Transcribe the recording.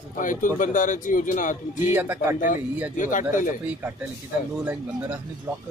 हितून बंधाऱ्याची योजना तुमची ही आता काडटले, ही हे काडटले. ही काडटले कित्याक लो लायन बंदर आसा न्ही, ब्लॉक.